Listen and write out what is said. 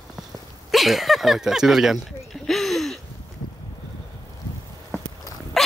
Wait, I like that. Do that again.